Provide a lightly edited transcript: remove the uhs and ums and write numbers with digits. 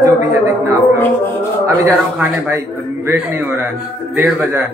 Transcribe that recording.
जो भी है देखना आप लोग। अभी जा रहा हूँ खाने भाई, वेट नहीं हो रहा है, 1:30 बजा है।